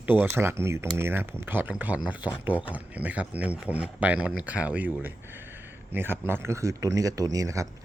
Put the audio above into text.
ตัวสลักมาอยู่ตรงนี้นะ ผมต้องถอดน็อต2ตัวก่อนเห็นไหมครับนี่ผมปลายน็อตยังคาไว้อยู่เลย นี่ครับน็อตก็คือตัวนี้กับตัวนี้นะครับ